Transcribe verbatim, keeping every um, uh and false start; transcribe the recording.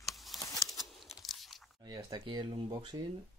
Y hasta aquí el unboxing.